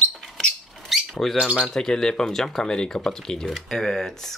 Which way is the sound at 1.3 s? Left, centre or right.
Centre.